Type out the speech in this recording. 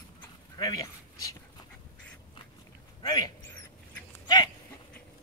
Revia. Revia.